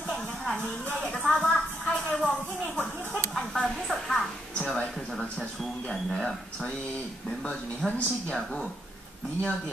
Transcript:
เก่งกันขนาดนี้เนี่ยอยากจะทราบว่าใครในวงที่มีหุ่นที่ fit and firm ที่สุดค่ะ 제가 마이크를 잡아서 제가 좋은 게 아니라요. 저희 멤버 중에 현식이하고 민혁이.